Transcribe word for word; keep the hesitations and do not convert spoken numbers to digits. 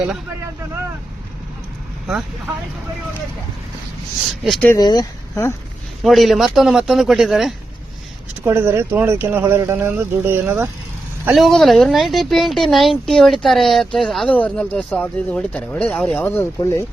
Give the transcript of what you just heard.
ಹಾಂ, ಎಷ್ಟಿದೆ? ಹಾಂ, ನೋಡಿ, ಇಲ್ಲಿ ಮತ್ತೊಂದು ಮತ್ತೊಂದು ಕೊಟ್ಟಿದ್ದಾರೆ. ಎಷ್ಟು ಕೊಟ್ಟಿದ್ದಾರೆ? ತೊಗೊಂಡೋದಕ್ಕೆಲ್ಲ ಹೊಳೆ ರಿಟರ್ನ್ ಒಂದು ದುಡ್ಡು ಏನದ ಅಲ್ಲಿ ಹೋಗೋದಿಲ್ಲ. ಇವ್ರು ನೈಂಟಿ ಪಿಂಟಿ ನೈಂಟಿ ಹೊಡಿತಾರೆ. ತೋರ್ಸ್- ಅದು ಒರಿಜಿನಲ್ ತೋರಿಸು, ಅದು ಇದು ಹೊಡಿತಾರೆ. ಹೊಡಿ ಅವ್ರು ಯಾವ್ದು ಕೊಳ್ಳಿ.